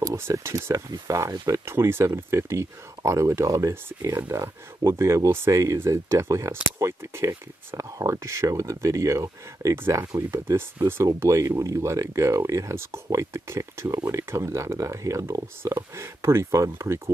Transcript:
Almost said 275, but 2750 Auto Adamas. And one thing I will say is it definitely has quite the kick. It's hard to show in the video exactly, but this little blade, when you let it go, it has quite the kick to it when it comes out of that handle. So pretty fun, pretty cool.